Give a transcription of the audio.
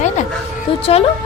তাই না? তো চলো।